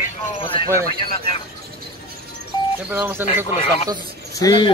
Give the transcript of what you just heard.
No se puede. Siempre vamos a ser nosotros los faltosos. Sí.